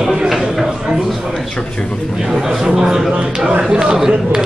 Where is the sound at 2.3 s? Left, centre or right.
Centre.